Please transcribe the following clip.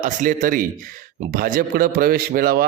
असले तरी भाजपकडे प्रवेश मिळावा.